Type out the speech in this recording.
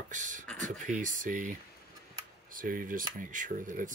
To PC. So you just make sure that it's